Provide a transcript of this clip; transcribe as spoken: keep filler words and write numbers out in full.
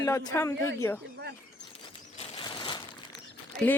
લો છમ થઈ ગયો.